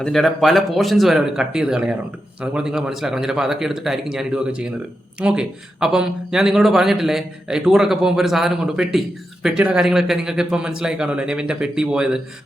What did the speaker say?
അതിന്റെ ഇടയിൽ പല പോർഷൻസ് വരെ അവർ കട്ട് ചെയ്ത് കളയാറുണ്ട്. അതുപോലെ നിങ്ങൾ മനസ്സിലാക്കണം. ചിലപ്പോൾ അതൊക്കെ എടുത്തിട്ടായിരിക്കും ഞാൻ ഇടുകയൊക്കെ ചെയ്യുന്നത്. ഓക്കെ, അപ്പം ഞാൻ നിങ്ങളോട് പറഞ്ഞിട്ടില്ലേ, ടൂറൊക്കെ പോകുമ്പോൾ ഒരു സാധനം കൊണ്ട് പെട്ടിയുടെ കാര്യങ്ങളൊക്കെ നിങ്ങൾക്ക് ഇപ്പം മനസ്സിലായി കാണുമല്ലോ. നെവിന്റെ പെട്ടി പോയത്.